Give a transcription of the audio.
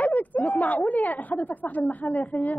حلو كثير. لك معقولة حضرتك صاحب المحل يا خيي؟